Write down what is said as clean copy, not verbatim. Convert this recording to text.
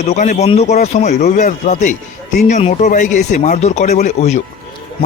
দোকানে বন্ধ করার সময় রবিবার রাতে তিনজন মোটর বাইকে এসে মারধর করে বলে অভিযোগ।